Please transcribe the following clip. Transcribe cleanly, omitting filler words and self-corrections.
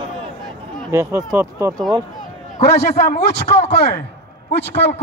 Behruz tortib tortib ol. Kurashasan, 3 qo'l qo'y. 3 qo'l.